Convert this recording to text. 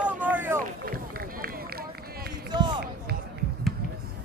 Mario!